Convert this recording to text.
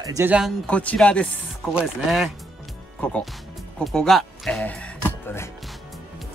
じゃじゃん、こちらです。ここですね。ここが、ちょっとね。